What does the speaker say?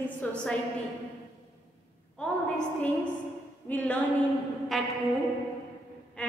Society. All these things we learn at home.